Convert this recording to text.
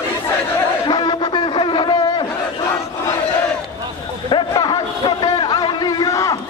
তাহাজ্জুদের আউলিয়া।